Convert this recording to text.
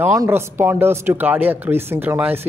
Non-responders to cardiac resynchronization.